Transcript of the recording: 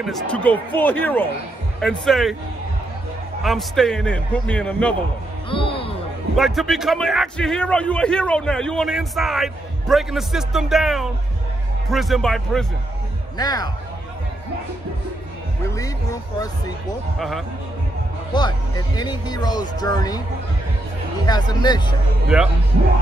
To go full hero and say, I'm staying in, put me in another one. Like to become an action hero, you a hero now. You on the inside, breaking the system down, prison by prison. Now, we leave room for a sequel. But in any hero's journey, he has a mission. Yeah.